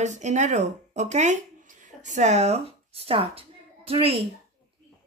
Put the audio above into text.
In a row, okay? So start. 3.